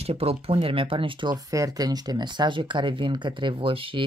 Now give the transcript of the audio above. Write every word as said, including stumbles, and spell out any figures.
Niște propuneri, mi apar niște oferte, niște mesaje care vin către voi și